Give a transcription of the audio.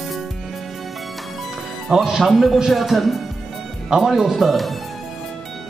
আমার সামনে বসে আছেন আমারই ওস্তাদ।